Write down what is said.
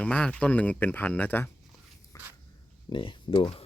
มากต้นหนึ่งเป็นพันนะจ๊ะ นี่ดู